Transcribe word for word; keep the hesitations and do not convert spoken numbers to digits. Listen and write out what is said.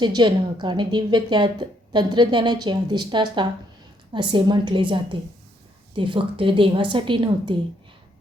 जनक आणि दिव्य त्या तंत्रज्ञानाचे अधिष्ठाता असे म्हटले जाते. ते फक्त देवासाठी नव्हते.